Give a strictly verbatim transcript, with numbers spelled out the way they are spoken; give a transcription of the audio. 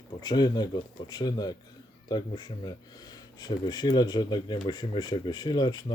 Odpoczynek, odpoczynek. Tak musimy się wysilać, że jednak nie musimy się wysilać. No.